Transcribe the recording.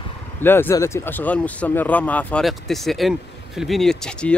لا زالت الأشغال مستمرة مع فريق TCN في البنية التحتية.